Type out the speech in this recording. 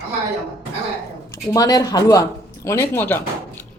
উমানের হালুয়া অনেক মজা।